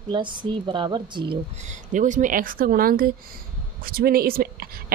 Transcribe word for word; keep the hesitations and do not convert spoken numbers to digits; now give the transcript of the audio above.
Plus सी बराबर zero. देखो इसमें x का गुणांक कुछ भी नहीं, इसमें।